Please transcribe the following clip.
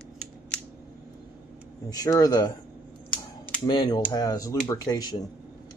I'm sure the manual has lubrication.